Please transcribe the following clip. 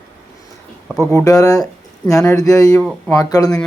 അപ്പോൾ കൂട്ടുകാരെ, ഞാൻ എഴുതിയ ഈ വാക്കുകൾ.